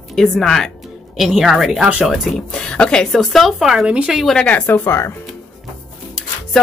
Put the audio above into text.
is not in here already. I'll show it to you. Okay, so far, let me show you what I got so far. So